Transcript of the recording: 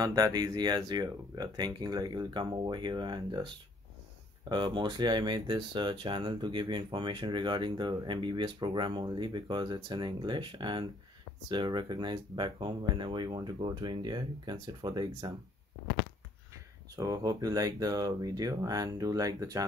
Not that easy as you are thinking, like you'll come over here and just mostly I made this channel to give you information regarding the MBBS program only, because it's in English and it's recognized back home. Whenever you want to go to India, you can sit for the exam. So I hope you like the video and do like the channel.